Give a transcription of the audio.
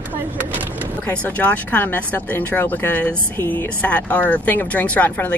Pleasure. Okay, so Josh kind of messed up the intro because he sat our thing of drinks right in front of the